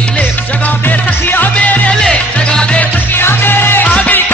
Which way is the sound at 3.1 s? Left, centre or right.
Left.